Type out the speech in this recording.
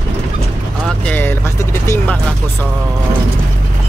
Okey, lepas tu kita timbanglah kosong.